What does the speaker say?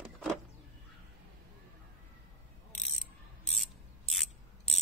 (no speech)